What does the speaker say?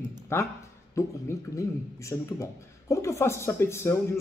tá? Documento nenhum. Isso é muito bom. Como que eu faço essa petição de